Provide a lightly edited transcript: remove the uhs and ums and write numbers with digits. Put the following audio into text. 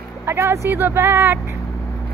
I gotta see the back.